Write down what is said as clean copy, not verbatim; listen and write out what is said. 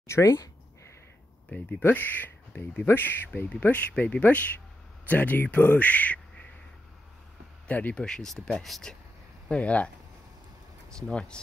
Tree, baby bush, baby bush, baby bush, baby bush, daddy bush. Daddy bush is the best. Look at that. It's nice.